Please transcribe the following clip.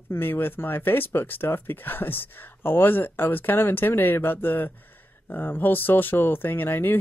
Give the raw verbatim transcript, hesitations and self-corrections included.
Me with my Facebook stuff because I wasn't, I was kind of intimidated about the um, whole social thing, and I knew.